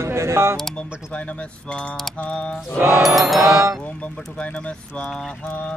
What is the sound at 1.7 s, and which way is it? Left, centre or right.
Speech, centre.